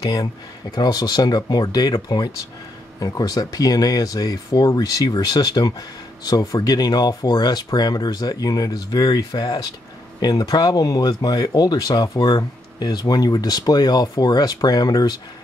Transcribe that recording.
It can also send up more data points. And of course that PNA is a 4 receiver system, so for getting all 4 S parameters, that unit is very fast. And the problem with my older software is when you would display all 4 S parameters,